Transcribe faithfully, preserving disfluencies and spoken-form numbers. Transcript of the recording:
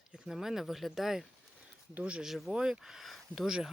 Як на мене, виглядає дуже живою, дуже